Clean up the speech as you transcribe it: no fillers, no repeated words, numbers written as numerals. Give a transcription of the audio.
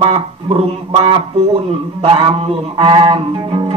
បារុំបាពួនតាមលំអាន។